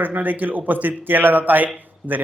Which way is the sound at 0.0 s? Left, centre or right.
Right.